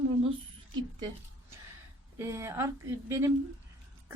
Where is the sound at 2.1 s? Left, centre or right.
Centre.